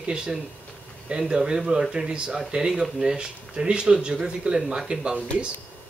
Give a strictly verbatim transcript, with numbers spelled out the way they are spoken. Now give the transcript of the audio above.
And the available alternatives are tearing up traditional geographical and market boundaries.